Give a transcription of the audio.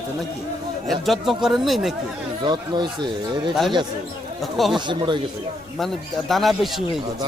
নাকি এর যত্ন করেন নাই নাকি? যত্ন হয়েছে, এটা ঠিক আছে, বেশি মোটা হয়ে গেছে, মানে দানা বেশি হয়ে গেছে।